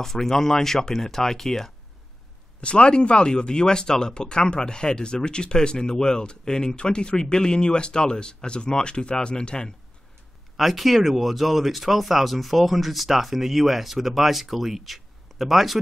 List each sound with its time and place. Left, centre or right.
0.0 s speech: centre
2.6 s speech: left
10.6 s speech: centre